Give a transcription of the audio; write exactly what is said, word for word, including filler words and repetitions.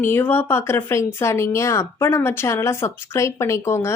நியூவாக பார்க்குற ஃப்ரெண்ட்ஸாக நீங்கள் அப்போ நம்ம சேனலை சப்ஸ்கிரைப் பண்ணிக்கோங்க.